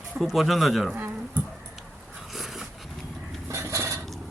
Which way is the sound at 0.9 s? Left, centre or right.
Right.